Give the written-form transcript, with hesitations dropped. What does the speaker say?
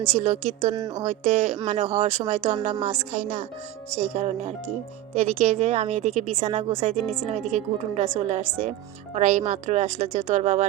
ছিল, কীর্তন হইতে মানে হওয়ার সময় তো আমরা মাছ খাই না, সেই কারণে আর কি। তো এদিকে যে আমি এদিকে বিছানা গোছাইতে নিয়েছিলাম, এদিকে ঘুটুনরা চলে আসছে। ওরা এই মাত্র আসলো, যে তোর বাবা।